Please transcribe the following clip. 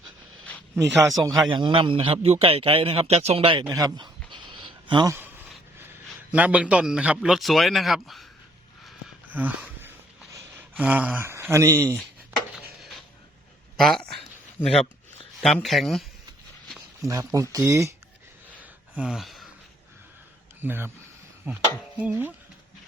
มีค่าส่งค่าอย่างนำนะครับ อยู่ไกลๆนะครับ จัดส่งได้นะครับ เอานะเบื้องต้นนะครับรถสวยนะครับ อันนี้ พระ นะครับ น้ำแข็ง นะครับปุงกี นะครับ โอ้โห